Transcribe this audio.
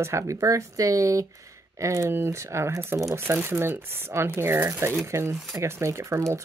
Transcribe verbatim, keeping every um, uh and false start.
Happy birthday, and um, has some little sentiments on here that you can, I guess, make it for multiple.